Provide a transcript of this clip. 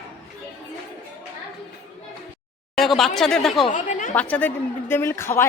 দেখো বাচ্চাদের, দেখো বাচ্চাদের mid day meal খাওয়ায়।